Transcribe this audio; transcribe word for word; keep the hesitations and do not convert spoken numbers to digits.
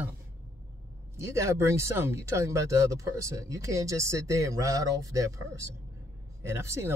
You gotta bring something. You're talking about the other person. You can't just sit there and ride off that person. And I've seen a